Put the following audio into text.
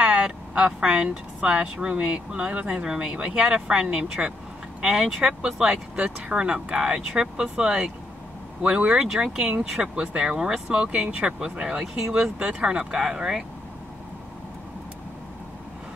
Had a friend slash roommate. Well, no, he wasn't his roommate, but he had a friend named Trip. And Trip was like the turn up guy. Trip was like, when we were drinking, Trip was there. When we were smoking, Trip was there. Like, he was the turn up guy, right?